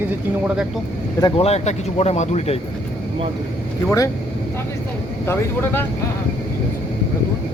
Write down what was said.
যে 3 নম্বরটা দেখতো, এটা গলায় একটা কিছু বটে, মাদুলি টাইপের। মাদুলি। কি বটে? তাবিজ বটে না? ঠিক আছে, ওটা তুল।